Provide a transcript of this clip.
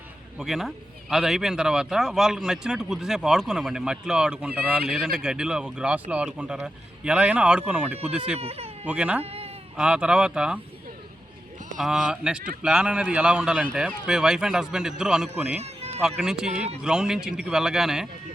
ఓకేనా? అది అయిపోయిన తర్వాత వాళ్ళకి నచ్చినట్టు కొద్దిసేపు ఆడుకునివ్వండి. మట్టిలో ఆడుకుంటారా, లేదంటే గడ్డిలో గ్రాస్లో ఆడుకుంటారా, ఎలా అయినా ఆడుకునివ్వండి కొద్దిసేపు. ఓకేనా? ఆ తర్వాత నెక్స్ట్ ప్లాన్ అనేది ఎలా ఉండాలంటే, wife and husband ఇద్దరు అనుకొని అక్కడి నుంచి గ్రౌండ్ నుంచి ఇంటికి వెళ్ళగానే.